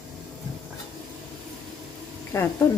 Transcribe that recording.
ค่ะต้น